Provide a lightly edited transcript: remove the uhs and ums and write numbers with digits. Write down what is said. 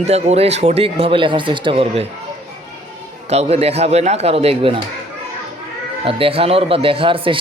চিন্তা করে সঠিকভাবে লেখার চেষ্টা করবে, কাউকে দেখাবে না, কারো দেখবে না। আর দেখানোর বা দেখার চেষ্টা।